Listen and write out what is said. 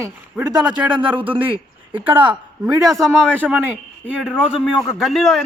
విడుదల చేయడం జరుగుతుంది. ఇక్కడ మీడియా సమావేశం అని ఈ రోజు మీ యొక్క గల్లీలో.